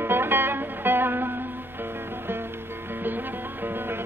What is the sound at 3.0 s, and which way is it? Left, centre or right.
Music, right.